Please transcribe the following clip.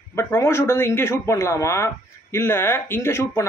But promo shoot வந்து இங்கே shoot பண்ணலாமா இல்லை இங்கே ஷூட் பண்ண?